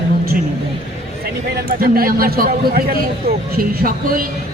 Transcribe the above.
মন্ত্রী। আমি আমার পক্ষ থেকে সেই সকল।